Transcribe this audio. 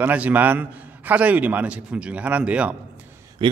간단하지만 하자율이 많은 제품 중에 하나인데요.